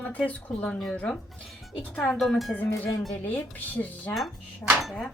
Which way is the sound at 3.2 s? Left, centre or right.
Left.